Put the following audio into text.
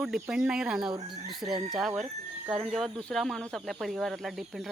Depend नाही राहणार दुसऱ्यांच्यावर, कारण जेव्हा दुसरा माणूस आपल्या परिवारातला डिपेंड.